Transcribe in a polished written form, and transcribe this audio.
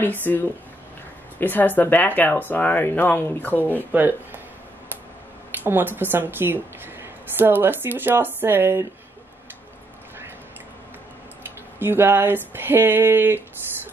Bodysuit. It has the back out, so I already know I'm gonna be cold, but I want to put something cute. So let's see what y'all said. You guys picked.